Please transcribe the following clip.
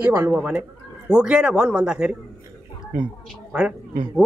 के भन्नुभयो भने हो कि होइन भन्दाखेरि होइन।